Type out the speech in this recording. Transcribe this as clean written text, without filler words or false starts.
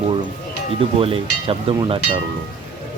ഇതുപോലെ ശബ്ദമുണ്ടാക്കാറുള്ളൂ.